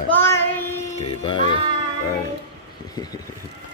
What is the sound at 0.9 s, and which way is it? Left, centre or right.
Music, left.